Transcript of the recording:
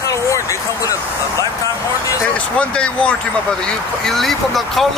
Kind of warranty? They come with a lifetime warranty or something? It's 1 day warranty, my brother. You leave from the car.